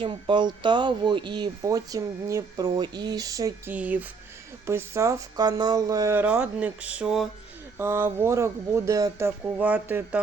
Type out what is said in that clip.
Полтаву і потім Дніпро, і ще Київ. Писав канал Радник, що ворог буде атакувати.